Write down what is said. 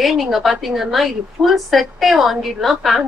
நீங்க பாத்தீங்கன்னா இது ஃபுல் செட்டே வாங்கிடலாம்.